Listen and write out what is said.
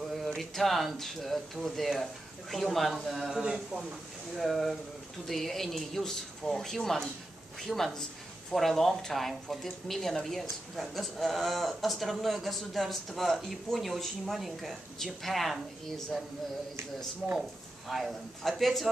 Returned to the human, to the any use for humans for a long time, for this million of years. Да, островное государство Япония очень маленькое. Japan is a small island. Опять.